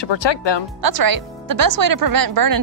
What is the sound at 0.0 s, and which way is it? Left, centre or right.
Speech, left.